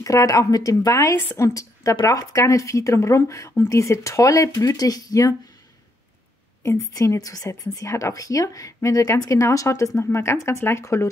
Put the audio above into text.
Gerade auch mit dem Weiß, und da braucht es gar nicht viel drumherum, um diese tolle Blüte hier in Szene zu setzen. Sie hat auch hier, wenn ihr ganz genau schaut, das nochmal ganz, ganz leicht koloriert.